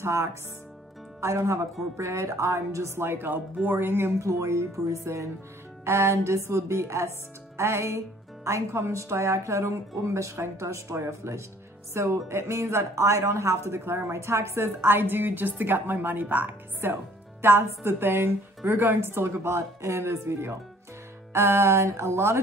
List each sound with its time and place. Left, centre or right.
0.0 s a woman's voice: right
4.2 s a woman's voice: right